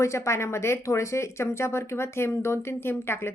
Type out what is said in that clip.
पाण्यामध्ये थोडेसे चमचाभर किंवा थेंब 2-3 थेंब टाकले.